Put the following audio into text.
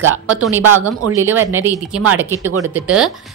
അപ്പോൾ തുണി ഭാഗം ഉള്ളിൽ വരുന്ന രീതിക്ക് മടക്കിയിട്ട് കൊടുത്തിട്ട്